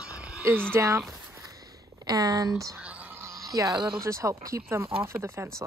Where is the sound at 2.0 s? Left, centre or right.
Right.